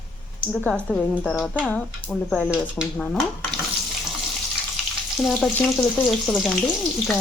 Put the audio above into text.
ఇంకా కాస్త వేగిన తర్వాత ఉల్లిపాయలు వేసుకుంటున్నాను. ఇలా పచ్చిమిరపకాయలు అయితే వేసుకోలేదండి. ఇక.